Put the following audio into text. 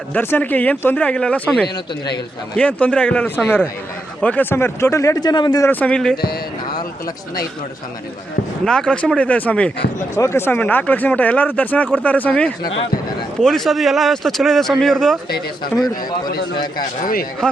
ದರ್ಶನಕ್ಕೆ ಏನು ತೊಂದರೆ ಆಗಿಲ್ಲಲ್ಲ ಸ್ವಾಮಿ? ಏನು ತೊಂದರೆ ಆಗಿಲ್ಲ ಸ್ವಾಮಿ. ಏನು ತೊಂದರೆ ಆಗಿಲ್ಲಲ್ಲ ಸ್ವಾಮಿ ಅವರು? ಓಕೆ ಸ್ವಾಮಿ. ಟೋಟಲ್ ಎಷ್ಟು ಜನ ಬಂದಿದ್ದಾರೆ ಸ್ವಾಮಿ ಇಲ್ಲಿ? 4 ಲಕ್ಷ ಜನ ಐತ್ ನೋಡ್ರಿ ಸ್ವಾಮಿ ಇವಾಗ. 4 ಲಕ್ಷ ಮಟ್ಟ ಇದೆ ಸ್ವಾಮಿ. ಓಕೆ ಸ್ವಾಮಿ, 4 ಲಕ್ಷ ಮಟ್ಟ ಎಲ್ಲರೂ ದರ್ಶನ ಕೊಡ್ತಾರೆ ಸ್ವಾಮಿ. ದರ್ಶನ ಕೊಡ್ತಾ ಇದ್ದಾರೆ. ಪೊಲೀಸ್ ಅದು ಎಲ್ಲ ವ್ಯವಸ್ಥೆ ಚಲೋ ಇದೆ ಸ್ವಾಮಿ ಇವ್ರದ್ದು. ಇದೆ ಸ್ವಾಮಿ, ಪೊಲೀಸ್ ಸಹಕಾರ. ಹಾಂ.